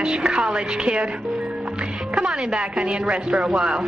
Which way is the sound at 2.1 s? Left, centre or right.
Right.